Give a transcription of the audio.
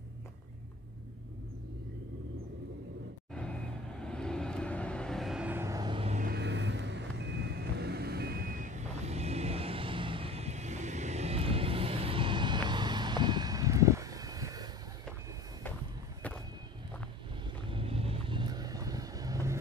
(no speech)